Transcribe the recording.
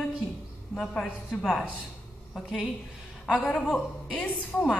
Aqui, na parte de baixo, ok? Agora eu vou esfumar.